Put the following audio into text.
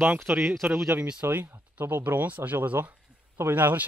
Ktoré ľudia vymysleli. To bol bronz a železo. To boli najhoršie.